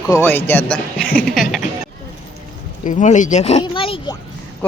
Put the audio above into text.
ખોવાઈ ગયા તા, એ મળી ગયા. મળી ગયા.